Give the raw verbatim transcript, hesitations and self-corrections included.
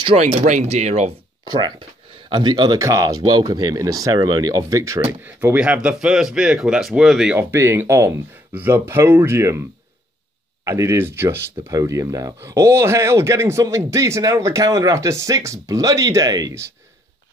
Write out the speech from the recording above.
Destroying the reindeer of crap. And the other cars welcome him in a ceremony of victory. For we have the first vehicle that's worthy of being on the podium. And it is just the podium now. All hail getting something decent out of the calendar after six bloody days.